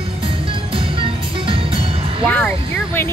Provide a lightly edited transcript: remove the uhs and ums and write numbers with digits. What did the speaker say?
Wow. You're winning.